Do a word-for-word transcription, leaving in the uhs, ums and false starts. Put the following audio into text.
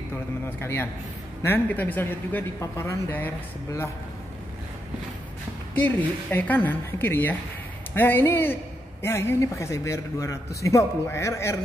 Gitu teman-teman sekalian. Dan kita bisa lihat juga di paparan daerah sebelah kiri, eh kanan, kiri ya. Nah ini ya ini pakai C B R dua ratus lima puluh R R.